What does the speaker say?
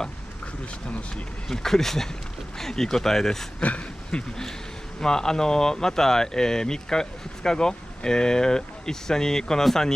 苦し楽しい。苦しい。いい答えです。まあまた、3日2日後、一緒にこの3人。